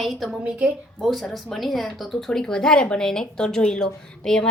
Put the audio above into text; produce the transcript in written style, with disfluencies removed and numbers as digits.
તો મમ્મી કે બહુ સરસ બની છે, તો તું થોડીક વધારે બનાવી નાખ. તો જોઈ લો ભાઈ.